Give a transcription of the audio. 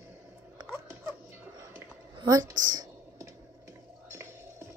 What?